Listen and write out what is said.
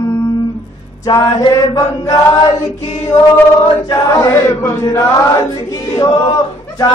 चाहे बंगाल की हो, चाहे गुजरात की हो।